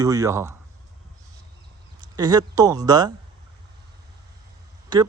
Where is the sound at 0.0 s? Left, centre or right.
Centre.